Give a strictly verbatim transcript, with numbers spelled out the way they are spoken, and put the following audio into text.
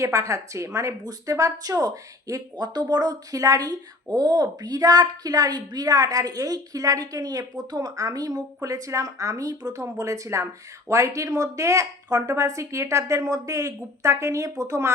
পাঠাচ্ছে। মানে বুঝতে পারছো এ কত বড় খিলাড়ি? ও বিরাট খিলাড়ি, বিরাট। আর এই খিলাড়িকে নিয়ে প্রথম আমি মুখ খুলেছিলাম, আমি প্রথম বলেছিলাম ওয়াইটির মধ্যে কন্ট্রোভার্সি ক্রিয়েটারদের মধ্যে এই গুপ্তাকে নিয়ে প্রথম।